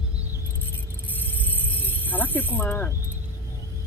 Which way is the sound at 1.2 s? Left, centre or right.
Centre.